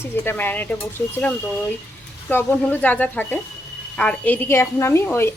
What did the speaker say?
যেটা ম্যারিনেটে বসিয়েছিলাম, দই লবণ হলুদ যা যা থাকে। আর এইদিকে এখন আমি ওই